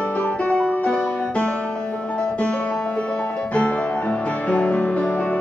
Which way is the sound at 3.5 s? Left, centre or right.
Left.